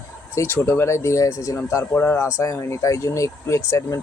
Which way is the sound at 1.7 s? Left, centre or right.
Left.